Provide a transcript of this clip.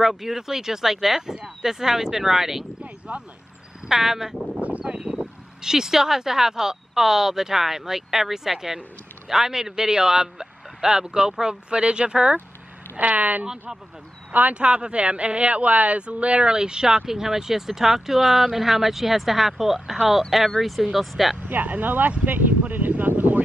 Rode beautifully, just like this. Yeah. This is how he's been riding. Yeah, he's lovely. She still has to have halt all the time, like every second. I made a video of GoPro footage of her, and on top of him. On top of him, and it was literally shocking how much she has to talk to him and how much she has to have halt every single step. Yeah, and the less bit you put in his mouth, the more